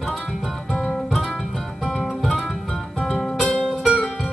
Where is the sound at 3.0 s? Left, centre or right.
Centre.